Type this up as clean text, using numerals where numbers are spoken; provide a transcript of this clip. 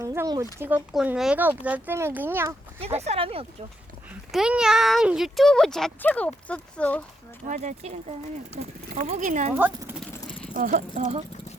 영상 못 찍었고 내가 없었으면 그냥 찍을 사람이 없죠. 그냥 유튜브 자체가 없었어. 맞아, 찍은 사람이 없어. 거북이는 어허. 어허 어허.